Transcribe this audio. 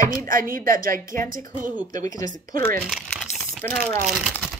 I need that gigantic hula hoop that we could just put her in, spin her around.